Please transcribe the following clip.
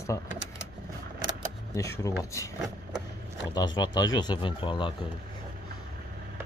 Asta deșurubați. O dați roata jos eventual dacă.